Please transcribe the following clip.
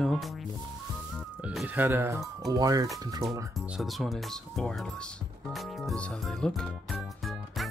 It had a wired controller, so this one is wireless. This is how they look.